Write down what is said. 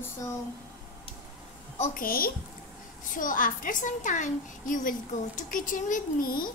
So, okay. So after some time, you will go to kitchen with me.